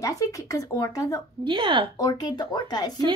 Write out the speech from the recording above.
That's because Orca the Orchid the Orca is so